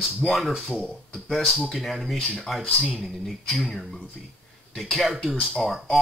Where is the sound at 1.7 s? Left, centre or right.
Centre.